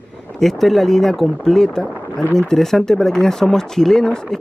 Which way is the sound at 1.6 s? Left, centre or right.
Left.